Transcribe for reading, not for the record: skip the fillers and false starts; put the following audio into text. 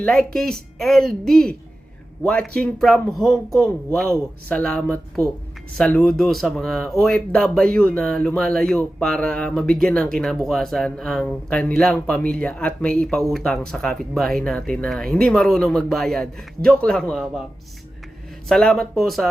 Like Case LD, watching from Hong Kong. Wow, salamat po. Saludo sa mga OFW na lumalayo para mabigyan ng kinabukasan ang kanilang pamilya at may ipautang sa kapitbahay natin na hindi marunong magbayad. Joke lang, mga paps. Salamat po sa